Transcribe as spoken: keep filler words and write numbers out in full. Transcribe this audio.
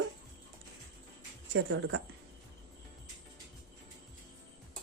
ചേർത്ത് കൊടുക്കാം.